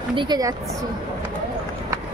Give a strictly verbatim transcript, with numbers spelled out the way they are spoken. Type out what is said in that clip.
দিকে যাচ্ছি।